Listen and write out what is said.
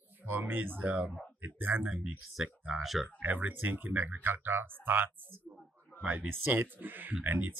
For me, it's a dynamic sector. Sure. Everything in agriculture starts by the seed, and it's